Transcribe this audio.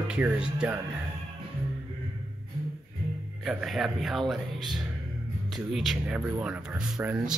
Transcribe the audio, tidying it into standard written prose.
Here is done. Have a happy holidays to each and every one of our friends.